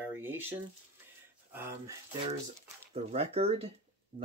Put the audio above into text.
Variation. There's the record,